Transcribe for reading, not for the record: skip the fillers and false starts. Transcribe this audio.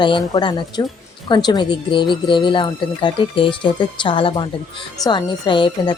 అని కూడా అనొచ్చు. కొంచెం ఇది గ్రేవీలా ఉంటుంది కాబట్టి టేస్ట్ అయితే చాలా బాగుంటుంది. సో అన్నీ ఫ్రై అయిపోయిన.